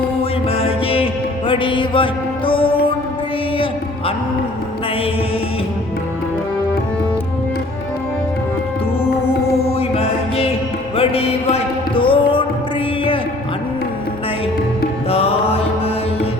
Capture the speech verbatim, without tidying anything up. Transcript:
தூய்மையே வடிவாய் தோன்றிய அன்னை, தூய்மையே வடிவாய் தோன்றிய அன்னை, தாய்மையின்.